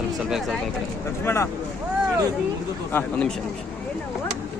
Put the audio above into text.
ಸ್ವಲ್ಪ ಸ್ವಲ್ಪ ಈ ಕಡೆ. ಲಕ್ಷ್ಮಣ. ಹಾಂ, ಒಂದು ನಿಮಿಷ, ಒಂದು ನಿಮಿಷ.